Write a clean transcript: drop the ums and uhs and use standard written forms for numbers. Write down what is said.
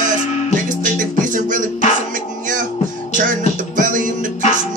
Niggas think they beastin' really pissing, make me yell. Turn up the volume, the Christian.